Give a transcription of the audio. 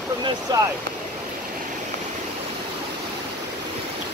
From this side.